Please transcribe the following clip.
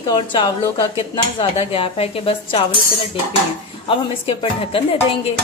और चावलों का कितना ज़्यादा गैप है कि बस चावल इसके अंदर डिप ही हैं। अब हम इसके ऊपर ढक्कन दे देंगे।